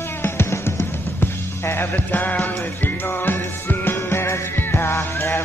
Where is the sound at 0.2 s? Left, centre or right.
Left.